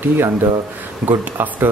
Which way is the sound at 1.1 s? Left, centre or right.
Right.